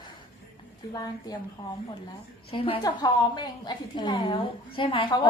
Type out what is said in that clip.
ที่บ้านเตรียมพร้อมหมดแล้ว ใช่ไหม เพิ่งจะพร้อมเองอาทิตย์ที่แล้ว ใช่ไหม เขาว่า